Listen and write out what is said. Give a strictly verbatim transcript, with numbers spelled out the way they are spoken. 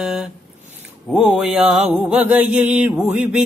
ஓயா உவகையில் உய்வி.